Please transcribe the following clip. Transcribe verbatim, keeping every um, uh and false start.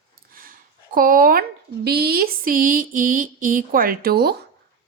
Cone B C E equal to.